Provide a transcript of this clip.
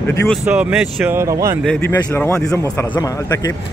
دی اوس میچ روان دی، دی میچ روان دی، زه هم ورسره ځم هلته کې.